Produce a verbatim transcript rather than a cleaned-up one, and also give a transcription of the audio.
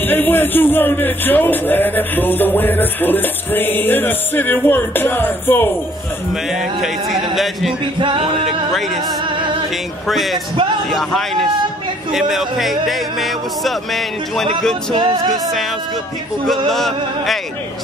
Hey, where'd you learn that, Joe? Land that blows the wind that's full of screams. In a city worth dying for. Man, K T the legend, one of the greatest, King Prez, Your Highness, M L K Day, man. What's up, man? Enjoying the good tunes, good sounds, good people, good love. Hey.